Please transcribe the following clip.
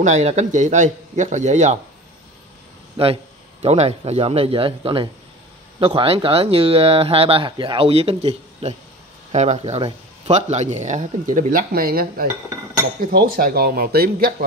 Này là các anh chị, đây rất là dễ dòm. Đây chỗ này là dòm đây dễ, chỗ này nó khoảng cỡ như 2-3 hạt gạo với các anh chị. Đây 2-3 hạt gạo đây, phết lại nhẹ các anh chị, nó bị lắc men á. Đây một cái thố Sài Gòn màu tím rất là.